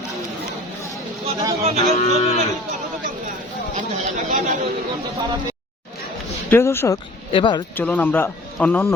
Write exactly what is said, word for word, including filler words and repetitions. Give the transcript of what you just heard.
প্রিয় দর্শক, এবার চলুন আমরা অন্যান্য।